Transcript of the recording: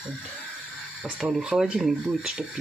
Вот. Поставлю в холодильник, будет что пить.